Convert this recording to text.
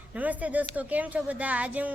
નમસ્તે દોસ્તો, કેમ છો બધા? આજે હું